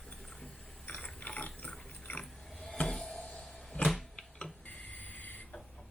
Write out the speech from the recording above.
(no speech)